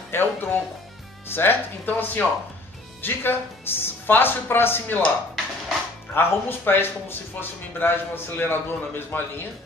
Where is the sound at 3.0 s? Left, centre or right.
Left.